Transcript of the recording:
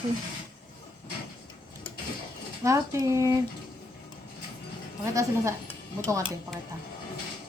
Ate. Pakita sila sa butong, ate. Pakita.